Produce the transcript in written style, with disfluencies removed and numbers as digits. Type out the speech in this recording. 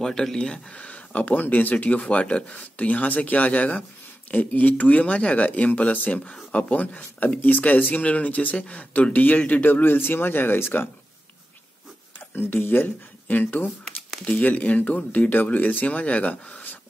Water लिया है upon density of water. तो यहाँ से क्या आ जाएगा, ये 2m आ जाएगा, m plus m upon, अब इसका एलसीएम ले लो नीचे से, तो DL DW LCM आ जाएगा इसका, DL into DW LCM आ जाएगा।